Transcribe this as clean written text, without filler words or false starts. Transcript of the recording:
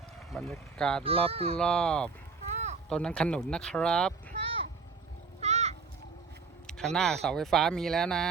บรรยากาศรอบๆต้นนั้นขนุนนะครับ ข้างหน้าเสาไฟฟ้ามีแล้วนะ